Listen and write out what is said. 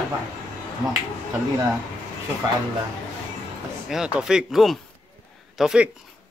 تمام، خلينا نشوف على يا توفيق، قوم توفيق.